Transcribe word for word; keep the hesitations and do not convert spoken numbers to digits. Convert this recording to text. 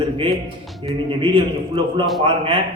இருக்குது. இது நீங்கள் வீடியோ நீங்கள் ஃபுல்லாக ஃபுல்லாக பாருங்கள்.